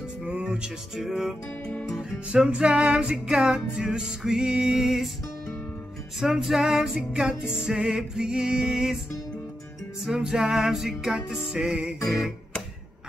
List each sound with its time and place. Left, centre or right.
0.2 s music: centre
0.9 s music: centre
6.1 s music: centre
10.0 s music: centre
12.0 s music: centre